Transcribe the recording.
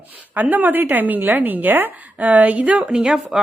அந்த மாதிரி டைமிங்கில் நீங்கள் இதை நீங்கள்